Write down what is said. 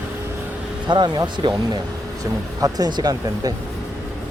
사람이 확실히 없네요. 지금 같은 시간대인데.